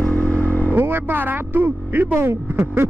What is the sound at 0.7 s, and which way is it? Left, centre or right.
Speech, right.